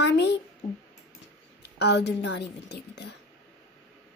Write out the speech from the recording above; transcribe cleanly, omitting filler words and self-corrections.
Army? I do not even think that.